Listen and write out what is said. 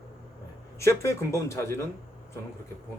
셰프의 근본 자질은 저는 그렇게.